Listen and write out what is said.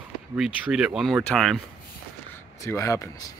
Retreat it one more time, see what happens.